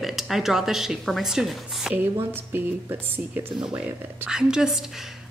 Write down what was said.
I draw this shape for my students. A wants B, but C gets in the way of it.